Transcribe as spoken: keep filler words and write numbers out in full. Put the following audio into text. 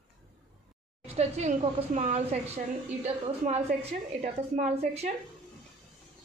Next వచ్చి ఇంకొక small section, ఇటు ఒక స్మాల్ సెక్షన్, ఇటు ఒక స్మాల్ సెక్షన్.